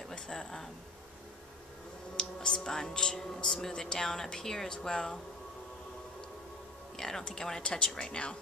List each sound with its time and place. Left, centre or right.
0.1 s speech: centre
2.1 s speech: centre
7.0 s speech: centre